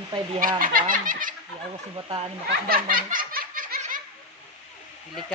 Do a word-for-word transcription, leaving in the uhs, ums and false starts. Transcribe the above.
Pay bihang kuan. Iawas ni bataan ni makakdan man. Dili.